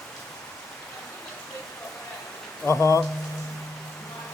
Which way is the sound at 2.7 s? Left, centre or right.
Left.